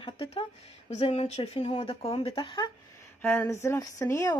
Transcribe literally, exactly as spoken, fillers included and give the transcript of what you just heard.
حطيتها، وزي ما أنتم شايفين هو ده القوام بتاعها. هنزلها في الصينية.